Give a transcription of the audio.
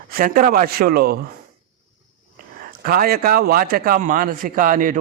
శంకర భాష్యంలో కాయక, వాచక, మానసిక అనేటువంటి.